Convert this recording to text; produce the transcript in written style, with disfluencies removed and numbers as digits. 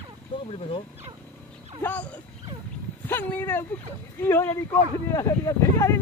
تو بڑی پیسو۔ چل، سنی دے ایہو جیہی کوٹھڑی رکھ دی، بھگاری۔